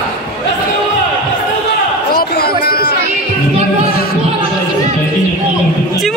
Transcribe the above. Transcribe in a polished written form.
Опа!